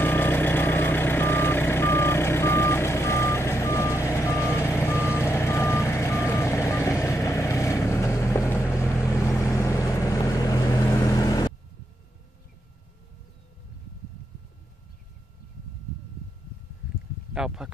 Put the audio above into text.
Alpaca.